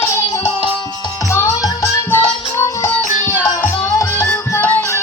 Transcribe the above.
নয়নে বসন দিয়া বলে লুকাইনু।